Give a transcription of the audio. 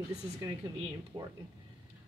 This is going to be important.